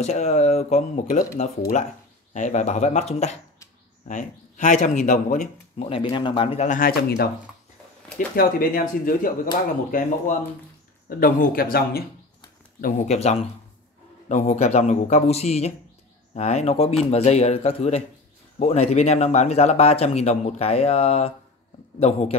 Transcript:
Sẽ có một cái lớp nó phủ lại. Đấy, và bảo vệ mắt chúng ta. Đấy, 200.000 đồng các bác nhé. Mẫu này bên em đang bán với giá là 200.000 đồng. Tiếp theo thì bên em xin giới thiệu với các bác là một cái mẫu đồng hồ kẹp dòng nhé. Đồng hồ kẹp dòng này. Đồng hồ kẹp dòng này của Kabushi nhé. Đấy, nó có pin và dây ở các thứ đây. Bộ này thì bên em đang bán với giá là 300.000 đồng một cái đồng hồ kẹp.